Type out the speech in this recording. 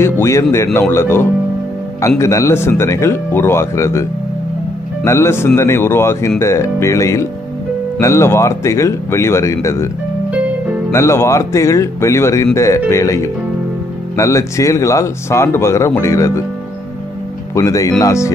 உயர்ந்த எண்ணம் உள்ளதோ அங்கு நல்ல சிந்தனைகள் உருவாகிறது. நல்ல சிந்தனை உருவாகின்ற வேளையில் நல்ல வார்த்தைகள் வெளிவருகின்றது. நல்ல வார்த்தைகள் வெளிவருகின்ற வேளையில் நல்ல செயல்களால் சான்று பகர முடிகிறது. புனித இன்னாசியார்.